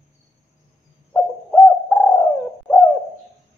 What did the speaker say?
(no speech)